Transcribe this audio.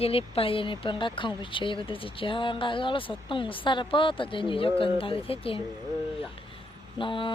Cia li pais nws pais nqa khoom pem tsev, kuv tus txiv tsev ho nqa wb ob lub xov tooj mus xa rau pem tom cov nyuam yaus kawm ntawv thiab ces no.